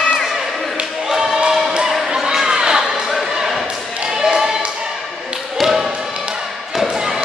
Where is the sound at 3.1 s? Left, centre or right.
Centre.